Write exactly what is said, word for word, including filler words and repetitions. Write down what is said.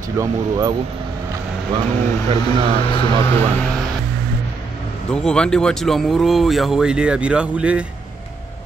Tilwa moro wabo vanu karibu na Somako vanu. Donc vande watilwa moro ya howa ile ya birahule.